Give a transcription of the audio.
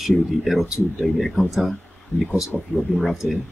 Show you the error 2 that you may encounter in the course of your BeamRaft